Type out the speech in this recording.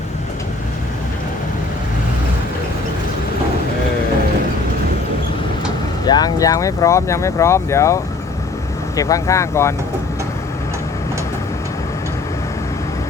เออ ยังไม่พร้อมยังไม่พร้อม เดี๋ยว เก็บข้างๆก่อน